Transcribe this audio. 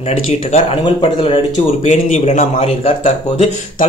நடிச்சிட்டு இருக்கார். அனிமல் படத்தில் நடித்து ஒரு பேனிந்திய வில்லனாக மாறியிருக்கார். தற்போது.